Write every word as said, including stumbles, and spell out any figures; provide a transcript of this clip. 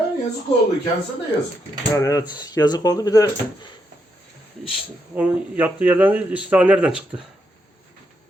Yazık oldu. Kendisine de yazık. Yani evet, yazık oldu. Bir de işte onun yaptığı yerden değil, işte daha nereden çıktı?